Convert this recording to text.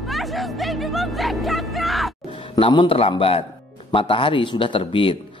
Namun terlambat, matahari sudah terbit.